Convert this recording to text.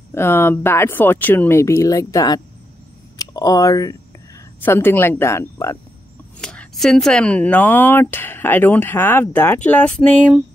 Bad fortune maybe, like that, or something like that. But since I don't have that last name.